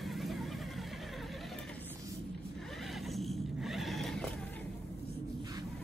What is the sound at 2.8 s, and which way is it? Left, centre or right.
Neigh, centre.